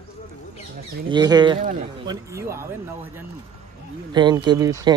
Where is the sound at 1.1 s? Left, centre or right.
Centre.